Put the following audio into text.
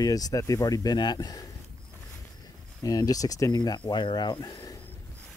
Areas that they've already been at, and just extending that wire out.